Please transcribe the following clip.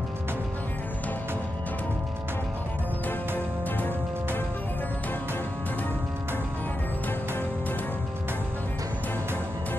(no speech)